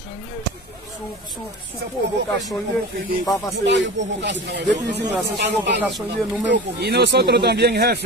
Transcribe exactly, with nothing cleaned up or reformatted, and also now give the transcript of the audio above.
Sou, sou, sou provokasyon li, pa pase depi vin la, se sou provokasyon li, nou menm. Y nosotros también, jefe.